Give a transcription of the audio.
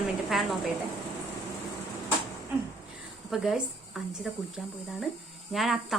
Minute, fan of ചെയ്യട്ടെ. അപ്പൊ guys, അഞ്ചിത കുളിക്കാൻ പോയതാണ്. ഞാൻ ആ.